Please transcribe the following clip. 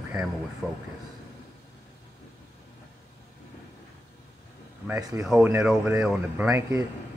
Camera with focus. I'm actually holding it over there on the blanket.